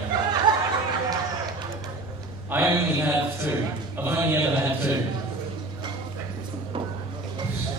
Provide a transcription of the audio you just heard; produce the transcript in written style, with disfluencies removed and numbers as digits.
I only have two. I've only ever had two.